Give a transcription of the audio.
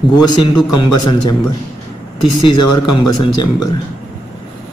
Goes into combustion chamber. This is our combustion chamber.